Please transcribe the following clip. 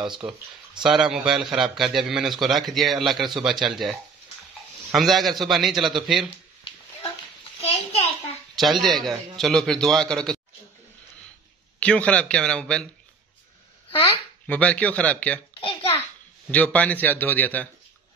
उसको सारा मोबाइल ख़राब कर दिया। अभी मैंने उसको रख दिया है, अल्लाह करे सुबह चल जाए। हमजा अगर सुबह नहीं चला तो फिर चल जाएगा। चलो फिर दुआ करो कि क्यों ख़राब किया मेरा मोबाइल? हाँ? मोबाइल क्यों ख़राब किया? जो पानी से हाथ धो दिया था।